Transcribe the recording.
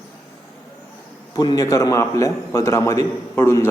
पुण्यकर्म आपल्या पदरामध्ये पडून.